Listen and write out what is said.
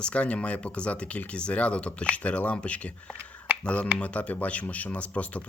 Натискання має показати кількість заряду, тобто 4 лампочки. На даному етапі бачимо, що у нас просто.